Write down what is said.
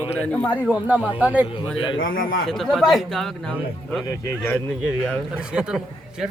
મારી રોમના માતાને. રામ રામ. ખેતર પાછળ આવે કે ના આવે? ખેતર.